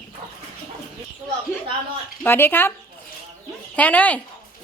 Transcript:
สวัสดีครับ แทนเอ้ย.